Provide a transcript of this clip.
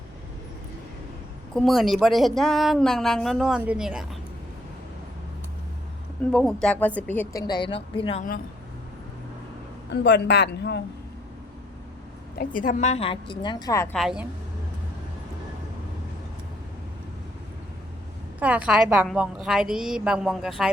คุมื้อนี้บ่ได้เฮ็ดหยัง นั่งๆ นอนๆ อยู่นี่ล่ะ มันบ่ฮู้จักว่าสิไปเฮ็ดจั่งใดเนาะพี่น้องเนาะ มันบ่อนบ้านเฮา จักสิทำมาหากินหยัง ค้าขายหยัง ค้าขายบางหม่องก็ขายดี บางหม่องก็ขาย